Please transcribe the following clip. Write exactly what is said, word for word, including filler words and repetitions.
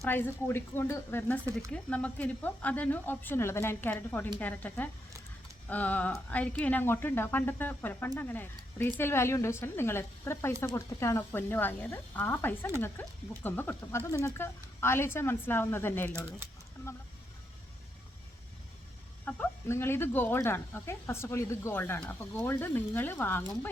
Price കൂടിക്കൊണ്ട് വരുന്ന സ്ഥിതിക്ക് നമുക്കിനിപ്പോൾ അതാണ് ഓപ്ഷൻ ഉള്ളത്. Nine carrot, fourteen carrot ഒക്കെ ആയിരിക്കും ഇനി അങ്ങോട്ട് ഉണ്ടാവും. പണ്ടത്തെ പോലെ, പണ്ട് അങ്ങനെ റീസെയിൽ വാല്യൂ ഉണ്ട് വെച്ചാൽ നിങ്ങൾ എത്ര പൈസ കൊടുത്തിട്ടാണോ പൊന്ന് വാങ്ങിയത്, ആ പൈസ നിങ്ങൾക്ക് വിൽക്കുമ്പോൾ കിട്ടും. അത് നിങ്ങൾക്ക് ആലോചിച്ചാൽ മനസ്സിലാവുന്നത് തന്നെയല്ലേ ഉള്ളൂ. നമ്മൾ അപ്പോൾ നിങ്ങളിത് ഗോൾഡാണ്. Okay, first of all ഇത് ഗോൾഡാണ്. അപ്പോൾ ഗോൾഡ് നിങ്ങൾ വാങ്ങുമ്പോൾ.